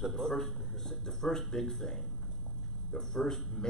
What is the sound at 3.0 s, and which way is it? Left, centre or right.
Speech, centre.